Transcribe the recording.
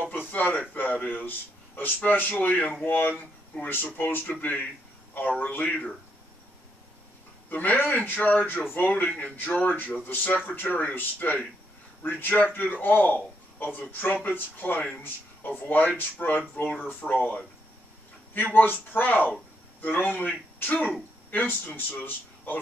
Pathetic that is, especially in one who is supposed to be our leader. The man in charge of voting in Georgia, the Secretary of State, rejected all of the Trumpets' claims of widespread voter fraud. He was proud that only 2 instances of